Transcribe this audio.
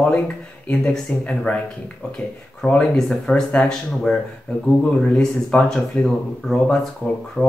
Crawling, indexing, and ranking. Okay, crawling is the first action where Google releases a bunch of little robots called